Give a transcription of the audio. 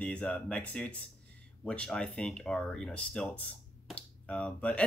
These mech suits, which I think are, you know, stilts. But